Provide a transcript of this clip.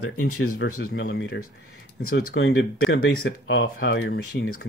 They're inches versus millimeters. And so it's going to base it off how your machine is